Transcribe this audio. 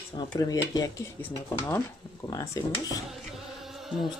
Sama première jekki, gis nga ko noonu, commencé muus muus.